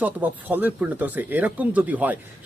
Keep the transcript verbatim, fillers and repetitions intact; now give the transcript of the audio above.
অথবা ফলে পরিণত হয়েছে, এরকম যদি হয়।